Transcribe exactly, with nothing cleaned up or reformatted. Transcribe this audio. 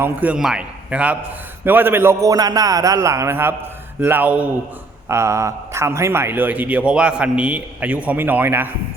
ห้องเครื่องใหม่นะครับ ไม่ว่าจะเป็นโลโก้หน้าหน้าด้านหลังนะครับ เรา อ่าทำให้ใหม่เลยทีเดียวเพราะว่าคันนี้อายุเขาไม่น้อยนะ